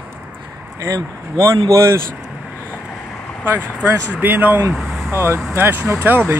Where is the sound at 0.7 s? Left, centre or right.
Right.